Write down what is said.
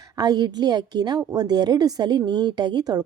ಆ ಇಡ್ಲಿ ಅಕ್ಕಿನ ಒಂದೆರಡು ಸಲ ನೀಟಾಗಿ.